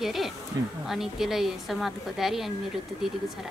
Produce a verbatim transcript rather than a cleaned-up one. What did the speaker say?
अरे। अनि त्यसलाई समात खोज्दाखेरि अनि मेरो त्यो दिदीको छोरा।